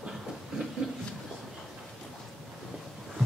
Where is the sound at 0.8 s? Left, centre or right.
Centre.